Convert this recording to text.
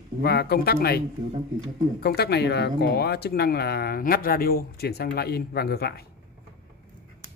Và công tắc này là có chức năng là ngắt radio chuyển sang line in và ngược lại.